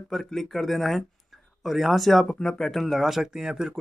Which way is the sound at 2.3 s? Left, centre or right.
Centre.